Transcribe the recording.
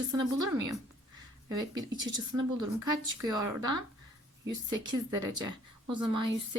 Açısını bulur muyum? Evet, bir iç açısını bulurum. Kaç çıkıyor oradan? 108 derece. O zaman 108.